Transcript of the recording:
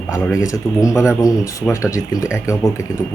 ভালো লেগেছে। তো বুম্বাদা এবং সুপারস্টার জিৎ কিন্তু একে অপরকে কিন্তু